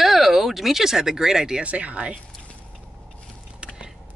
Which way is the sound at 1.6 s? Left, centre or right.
Right.